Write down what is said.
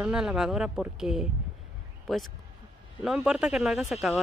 Una lavadora porque pues no importa que no haya secadora.